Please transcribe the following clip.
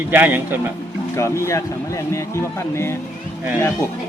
ยาหยังส่วนมาก ก็มียาฆ่าแมลงแหน่ชีวพันธุ์แหน่ เออ ยาพวก